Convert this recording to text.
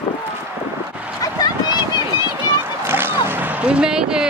I can't believe we made it at the top! We made it!